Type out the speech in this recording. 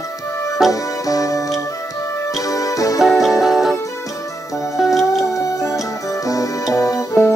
(no speech)